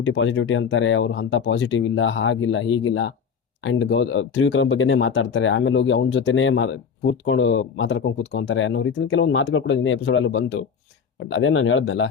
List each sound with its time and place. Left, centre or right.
0.0 s speech: left